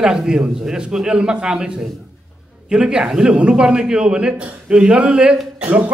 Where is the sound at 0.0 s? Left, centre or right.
Centre.